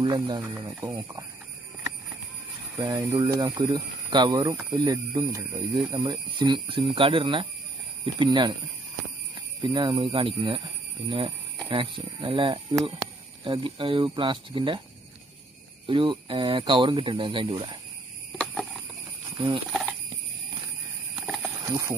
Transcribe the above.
ഉള്ളിലെന്താണെന്നുള്ളത് നമുക്ക് നോക്കാം. അപ്പോൾ അതിന്റെ ഉള്ളിൽ നമുക്കൊരു കവറും ഒരു ലഡും കിട്ടുന്നുണ്ട്. ഇത് നമ്മൾ സിം കാർഡ് ഇടുന്ന ഒരു പിന്നാണ് നമ്മൾ കാണിക്കുന്നത്. പിന്നെ മാക്സിമം നല്ല ഒരു പ്ലാസ്റ്റിക്കിന്റെ ഒരു കവറും കിട്ടുന്നുണ്ട് നമുക്ക് അതിന്റെ കൂടെ.